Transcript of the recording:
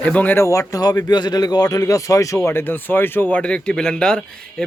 এবং এটা ওয়াটটা হবে বিয়স, এটা ওয়াট হলো 600 ওয়াট, একদম 600 ওয়াটের একটি ব্লেন্ডার।